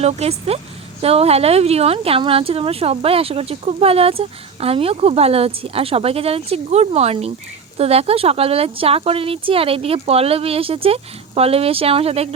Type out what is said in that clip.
লোক এসছে। তো হ্যালো এভরিওয়ান, কেমন আছো তোমরা সবাই? আশা করছি খুব ভালো আছো, আমিও খুব ভালো আছি। আর সবাইকে জানাচ্ছি গুড মর্নিং। তো দেখো সকালবেলা চা করে নিচ্ছি, আর এইদিকে পল্লবী এসেছে। পল্লবী এসে আমার সাথে একটু